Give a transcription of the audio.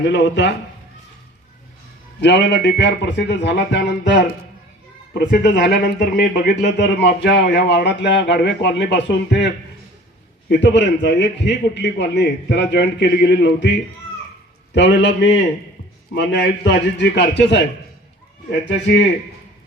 झालेला होता. ज्यावेळेला DPR प्रसिद्ध झाला, त्यानंतर प्रसिद्ध झाल्यानंतर मी बघितलं तर माझ्या ह्या वार्डातल्या गाढवे कॉलनीपासून ते इथंपर्यंत एक ही कुठली कॉलनी त्याला जॉईंट केली गेलेली नव्हती. त्यावेळेला मी मान्य आयुक्त अजितजी कारचे साहेब यांच्याशी.